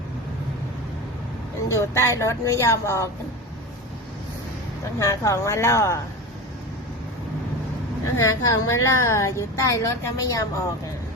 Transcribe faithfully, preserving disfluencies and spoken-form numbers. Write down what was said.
มันอยู่ใต้รถไม่ยอมออก ต้องหาของมาล่อ ต้องหาของมาล่อ อยู่ใต้รถก็ไม่ยอมออกอ่ะ